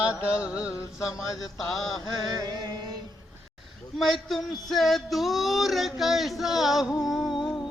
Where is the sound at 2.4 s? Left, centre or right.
Right.